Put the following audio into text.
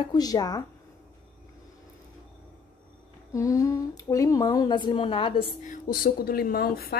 Maracujá. O limão nas limonadas, o suco do limão faz.